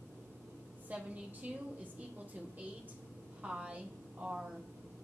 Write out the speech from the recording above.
72 is equal to 8 pi r.